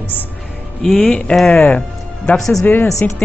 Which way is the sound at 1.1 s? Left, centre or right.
Centre.